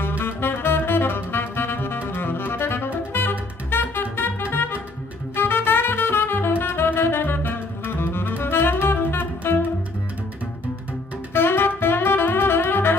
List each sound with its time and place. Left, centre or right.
0.2 s music: left
11.3 s music: left